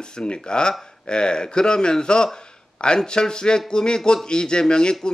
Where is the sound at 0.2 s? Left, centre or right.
Left.